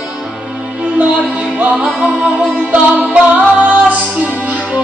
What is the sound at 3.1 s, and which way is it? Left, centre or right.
Music, right.